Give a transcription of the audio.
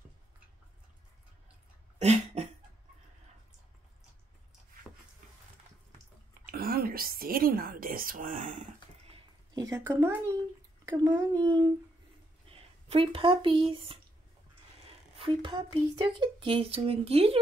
Mom, you're sitting on this one. He's like, good morning, good morning. Free puppies. Free puppies. Look at this one. This